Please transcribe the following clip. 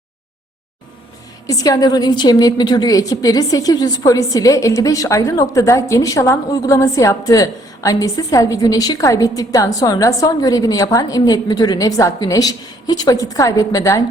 İskenderun İlçe Emniyet Müdürlüğü ekipleri 800 polis ile 55 ayrı noktada geniş alan uygulaması yaptı. Annesi Selvi Güneş'i kaybettikten sonra son görevini yapan Emniyet Müdürü Nevzat Güneş hiç vakit kaybetmeden